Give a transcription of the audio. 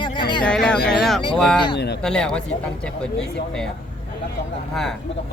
ใกล้แล้วใกล้แล้ว เพราะว่าตอนแรกว่าสิตั้งใจเปิด 28 กุมภา